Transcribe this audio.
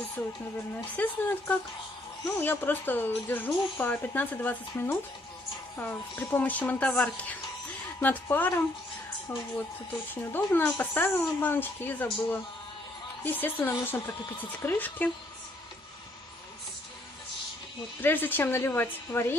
Наверное, все знают как. Ну, я просто держу по 15-20 минут при помощи мантоварки над паром. Вот, это очень удобно. Поставила баночки и забыла. Естественно, нужно прокипятить крышки. Вот, прежде чем наливать варенье.